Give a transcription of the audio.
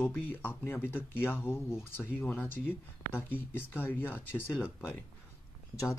जो भी आपने अभी तक किया हो वो सही होना चाहिए ताकि इसका आइडिया अच्छे से लग पाए। ज़्यादा।